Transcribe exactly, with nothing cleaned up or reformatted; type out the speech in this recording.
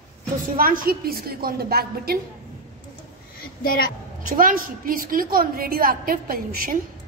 So Shivanshi, please click on the back button. There are Shivanshi, please click on radioactive pollution.